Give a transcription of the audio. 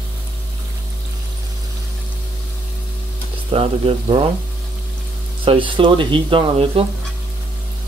Start to get brown. So I slow the heat down a little.